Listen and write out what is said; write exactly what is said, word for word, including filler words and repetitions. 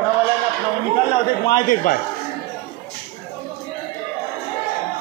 वाला ना अपना वो निकालना, देख वहाँ देख भाई।